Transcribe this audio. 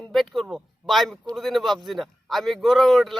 Invite করবো বা আমি কোনোদিনও ভাবছি না। আমি গরমে।